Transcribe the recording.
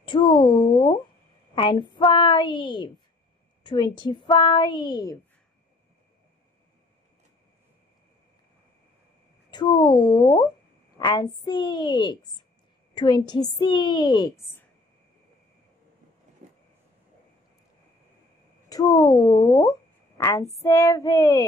2 and 5, 25. 2 and 6, 26. 2 and 7,